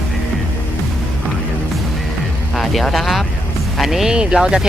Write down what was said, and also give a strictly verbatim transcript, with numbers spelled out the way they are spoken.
อ่าเดี๋ยวนะครับ อันนี้เราจะ